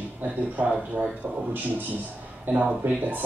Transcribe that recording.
Are deprived, right, of opportunities, and I will break that.